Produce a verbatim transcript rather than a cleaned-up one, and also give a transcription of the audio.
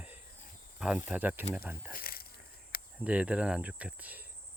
반타작 했네, 반타작. 이제 얘들은 안 죽겠지.